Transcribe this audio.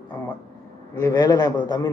ஆமாம், எங்களுக்கு வேலை தான் இப்போ. தமிழ்.